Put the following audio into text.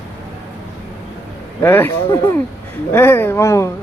এই মামু।